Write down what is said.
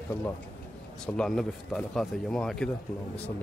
الله. صلوا على النبي في التعليقات يا جماعة كده، اللهم صل.